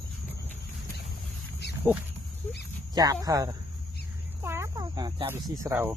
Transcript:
អូ ចាបហើយ ចាប ចាបវាស៊ីស្រូវ។